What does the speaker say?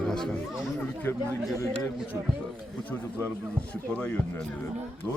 Bu ülkemizin geleceği bu çocuklar. Bu çocuklarımızı spora yönlendirelim. Doğru.